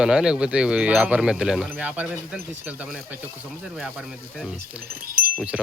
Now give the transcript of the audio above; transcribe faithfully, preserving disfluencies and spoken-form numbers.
లేకపోతే వ్యాపారం ఎద్దులేనా? మనం వ్యాపారం ఎద్దులతోనే తీసుకెళ్తామని, ప్రతి ఒక్క సంవత్సరం వ్యాపారం ఎద్దులతోనే తీసుకెళ్తాం. ఉచిర.